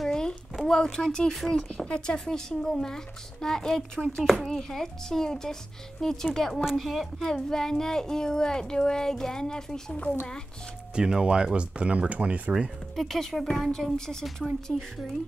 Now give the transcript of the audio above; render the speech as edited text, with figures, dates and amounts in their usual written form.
Well, 23 hits every single match. Not like 23 hits. You just need to get one hit, and then you do it again every single match. Do you know why it was the number 23? Because LeBron James is a 23.